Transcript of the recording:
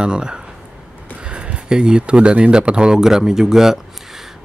Lah kayak gitu. Dan ini dapat hologramnya juga.